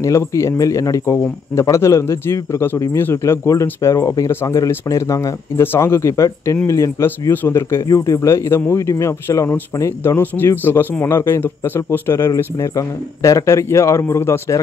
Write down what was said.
நிலவுக்கு என்மேல் என்னடி கோவம். இந்த படத்துல இருந்து ஜிவி பிரகாஷோட மியூசிக்ல கோல்டன் ஸ்பேரோ அப்படிங்கிற சாங்கை ரிலீஸ் பண்ணியிருந்தாங்க. இந்த சாங்குக்கு இப்போ 10 million plus views வந்திருக்கு. யூடியூப்ல இதை மூவி டீமே அஃபிஷியல் அனௌன்ஸ் பண்ணி தனுஷும் ஜிவி பிரகாஷும் ஒன்னா இருக்க இந்த ஸ்பெஷல் போஸ்டரை ரிலீஸ் பண்ணியிருக்காங்க. Director AR Murugadoss.